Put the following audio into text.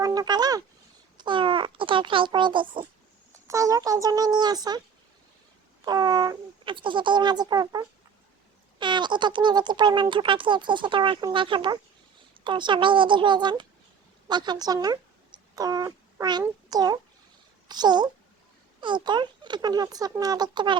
অন্য কালার, তো এটা ট্রাই করে দেখি। যাই হোক, এই জন্যই নিয়ে আসা। তো আজকে সেটাই ভাজি করব। আর এটা কিনে যে কি পরিমাণ ধোকা খেয়েছি সেটাও এখন দেখাবো। তো সবাই রেডি হয়ে যান দেখার জন্য। তো 1 2 3, এই তো এখন হচ্ছে আপনারা দেখতে পারবেন।